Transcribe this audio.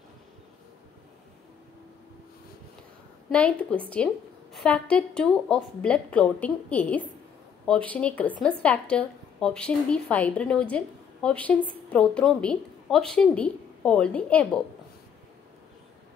Ninth question, factor 2 of blood clotting is option A Christmas factor, option B fibrinogen, option C prothrombin, option D all the above.